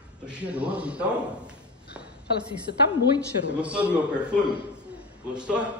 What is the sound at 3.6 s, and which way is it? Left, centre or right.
A man's voice, centre.